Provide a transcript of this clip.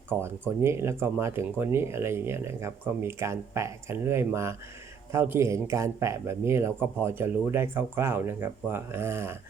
ก่อนคนนี้แล้วก็มาถึงคนนี้อะไรอย่างเงี้ยนะครับ ก็มีการแปะกันเรื่อยมา เท่าที่เห็นการแปะแบบนี้เราก็พอจะรู้ได้คร่าวๆนะครับว่า